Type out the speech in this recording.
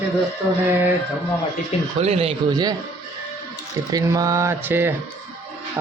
દોસ્તોને જમવામાં ટિફિન ખોલી નાખ્યું છે. ટિફિનમાં છે.